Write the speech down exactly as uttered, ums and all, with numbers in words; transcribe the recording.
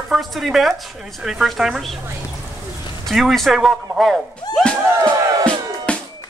First city match? Any, any first timers? To you we say welcome home.